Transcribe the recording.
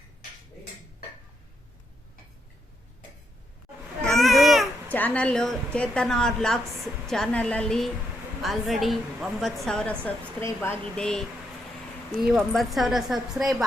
ನಮ್ಮದು ಚಾನಲ್ಲು ಚೇತನ R vlogs ಚಾನಲಲ್ಲಿ already 9000 subscribe ಆಗಿದೆ. ಈ 9000 ಸಬ್ಸ್ಕ್ರೈಬ್.